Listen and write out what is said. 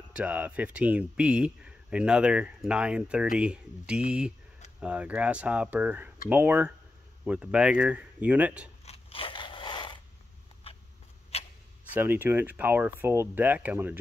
15B, another 930D grasshopper mower with the bagger unit. 72-inch power full deck. I'm going to